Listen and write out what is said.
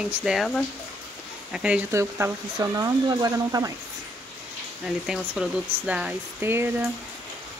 Dela. Acredito eu que estava funcionando, agora não tá mais. Ali tem os produtos da esteira.